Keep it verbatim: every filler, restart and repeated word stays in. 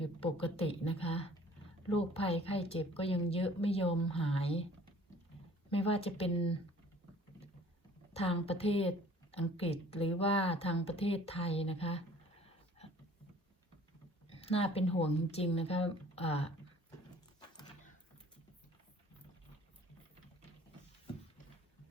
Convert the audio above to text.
ปกตินะคะ โรคภัยไข้เจ็บก็ยังเยอะไม่ยอมหาย ไม่ว่าจะเป็น ทางประเทศอังกฤษหรือว่าทางประเทศไทยนะคะ น่าเป็นห่วงจริงๆนะคะอ่า